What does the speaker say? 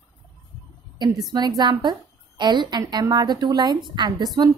In this one example, L and M are the two lines and this one